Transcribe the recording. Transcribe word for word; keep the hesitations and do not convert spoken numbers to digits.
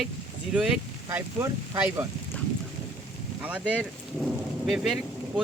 Zero eight five four five one. আমাদের পেঁপের।